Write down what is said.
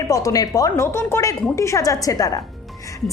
পতনের পর নতুন করে ঘুঁটি সাজাচ্ছে তারা।